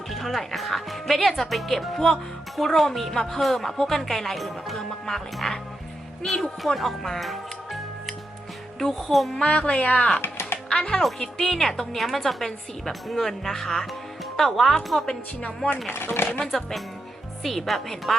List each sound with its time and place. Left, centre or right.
0.1 s a woman's voice: centre
4.9 s music: centre
6.2 s a woman's voice: centre
9.5 s speech: left
11.2 s a woman's voice: centre
15.4 s speech: left
15.9 s speech: left
17.4 s a woman's voice: centre